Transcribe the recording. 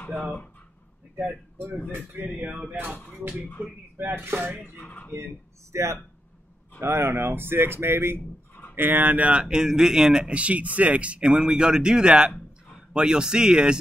So I think that concludes this video. Now we will be putting these back in our engine in step, I don't know, 6 maybe, and in sheet 6. And when we go to do that, what you'll see is